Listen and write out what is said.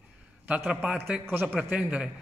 D'altra parte, cosa pretendere?